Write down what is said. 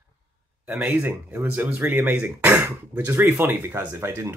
Amazing. It was really amazing, which is really funny because if I didn't